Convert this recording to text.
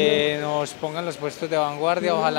Nos pongan los puestos de vanguardia, ojalá.